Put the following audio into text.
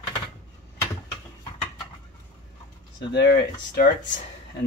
So there it starts, and